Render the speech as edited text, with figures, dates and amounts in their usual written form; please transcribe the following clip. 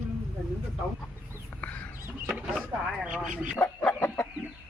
1000 ரூபா.